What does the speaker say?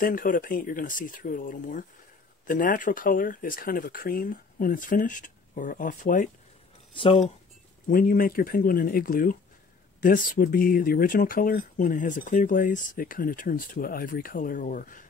Thin coat of paint, you're going to see through it a little more. The natural color is kind of a cream when it's finished, or off-white. So when you make your penguin and igloo, this would be the original color. When it has a clear glaze, it kind of turns to an ivory color or